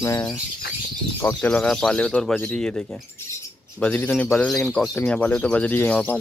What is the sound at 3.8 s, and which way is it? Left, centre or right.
Speech, centre.